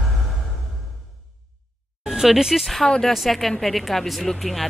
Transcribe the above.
So this is how the second pedicab is looking at.